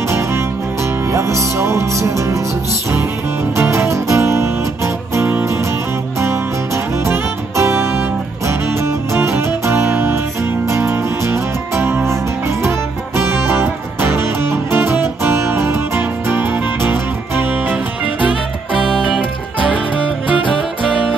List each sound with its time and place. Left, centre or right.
1.1 s music: right
3.5 s music: right
7.1 s music: right
9.1 s music: right